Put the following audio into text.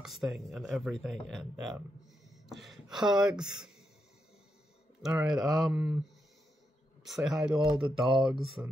Thing and everything, and hugs. All right, say hi to all the dogs.